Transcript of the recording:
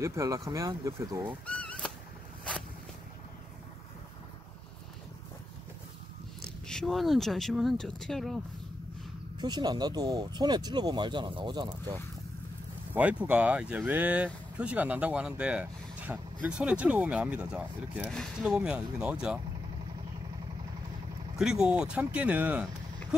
옆에 하려고 하면 옆에도. 심었는지 안 심었는지 어떻게 알아? 표시는 안 나도 손에 찔러보면 알잖아. 나오잖아. 자, 와이프가 이제 왜 표시가 안 난다고 하는데, 자, 이렇게 손에 찔러보면 압니다. 자, 이렇게 찔러보면 이렇게 나오죠. 그리고 참깨는